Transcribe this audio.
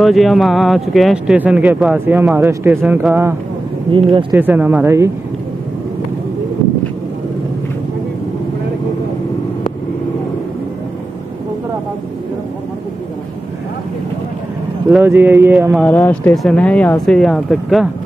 तो जी हम आ चुके हैं स्टेशन के पास। ये हमारा स्टेशन का जींद का स्टेशन हमारा ये। लो जी ये हमारा स्टेशन है यहाँ से यहाँ तक का।